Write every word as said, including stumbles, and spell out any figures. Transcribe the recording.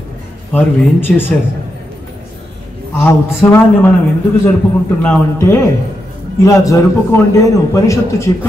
వారు ఏం చేశారు? ఆ ఉత్సవాన్ని మనం ఎందుకు జరుపుకుంటున్నామంటే ఇలా జరుపుకోండి అని ఉపనిషత్తు చెప్పి.